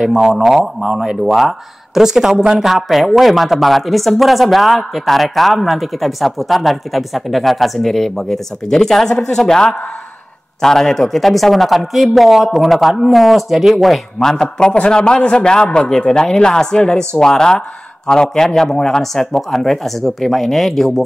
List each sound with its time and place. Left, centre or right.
0.0 s a woman's voice: centre